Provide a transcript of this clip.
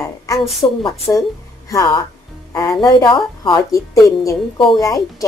Ăn sung mặc sướng. Nơi đó họ chỉ tìm những cô gái trẻ.